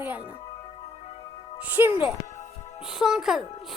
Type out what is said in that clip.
Geldi. Şimdi son.